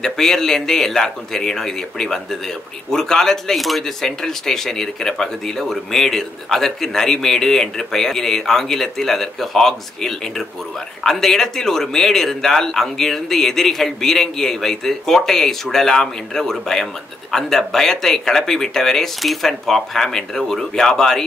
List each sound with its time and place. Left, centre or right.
0.0 s speech: centre